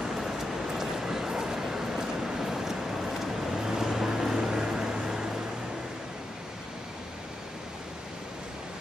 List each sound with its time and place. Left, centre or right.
0.0 s rain: centre
0.7 s a sound: centre
3.5 s vehicle: centre